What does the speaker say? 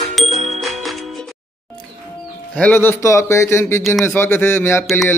Hello दोस्तों, आपका HNPG में स्वागत है। मैं आपके लिए।